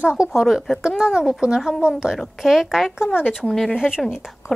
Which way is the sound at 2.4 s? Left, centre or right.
Centre.